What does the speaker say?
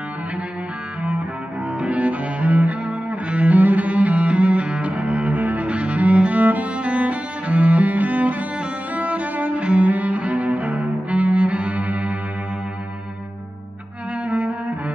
(no speech)